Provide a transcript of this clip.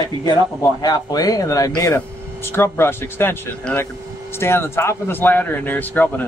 I could get up about halfway, and then I made a scrub brush extension, and I could stand on the top of this ladder in there scrubbing it.